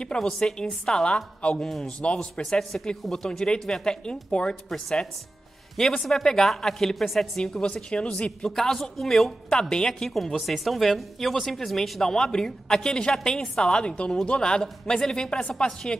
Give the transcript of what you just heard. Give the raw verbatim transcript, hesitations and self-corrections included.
Para você instalar alguns novos presets, você clica com o botão direito, vem até Import Presets. E aí você vai pegar aquele presetzinho que você tinha no zip. No caso, o meu tá bem aqui, como vocês estão vendo, e eu vou simplesmente dar um abrir. Aqui ele já tem instalado, então não mudou nada, mas ele vem para essa pastinha.